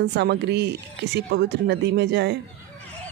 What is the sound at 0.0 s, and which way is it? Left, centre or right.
Speech, right.